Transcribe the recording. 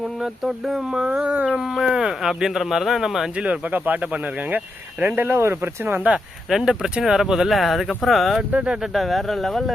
உன்னை தொடு மாமா அப்படின்ற மாதிரி தான் நம்ம அஞ்சலி ஒரு பக்கம் பாட்டை பண்ணிருக்காங்க. ரெண்டுல ஒரு பிரச்சனை வந்தா ரெண்டு பிரச்சனை வரப்போதில்ல, அதுக்கப்புறம் அடடடடா வேற லெவலில்.